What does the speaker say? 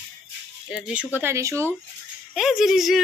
রিশু কোথায়? রিশু, এই যে রিশু।